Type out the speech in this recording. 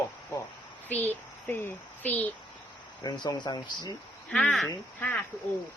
Four. สี่ สี่ สี่ หนึ่งสองสามสี่ ห้า สี่ ห้าคือ O.